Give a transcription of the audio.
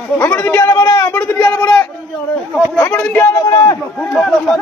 Ambolo dindiala bole, ambolo dindiala bole. Ambolo dindiala bole.